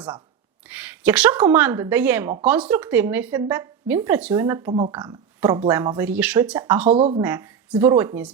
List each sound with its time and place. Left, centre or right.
0.7 s a woman's voice: centre
6.9 s speech: right
7.3 s a woman's voice: centre